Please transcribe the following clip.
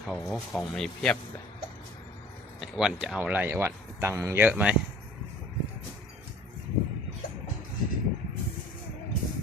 โหของไม่เพียบเลย ไอ้อ้วนจะเอาอะไรไอ้อ้วนตังค์มึงเยอะไหม